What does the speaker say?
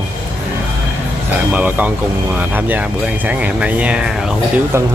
Rồi, mời bà con cùng tham gia bữa ăn sáng ngày hôm nay nha, ở hủ tiếu Tân.